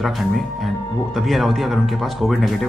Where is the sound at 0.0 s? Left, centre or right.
Centre.